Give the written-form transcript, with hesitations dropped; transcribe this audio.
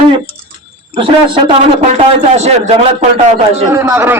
दुसऱ्या शेतामध्ये पलटावायचं असेल, जंगलात पलटावायचं असेल. नागरिक.